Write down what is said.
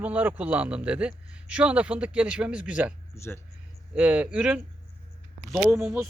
Bunları kullandım dedi. Şu anda fındık gelişmemiz güzel. Güzel. Ürün doğumumuz.